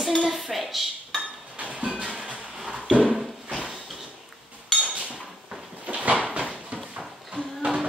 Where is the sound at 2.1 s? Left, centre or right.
Right.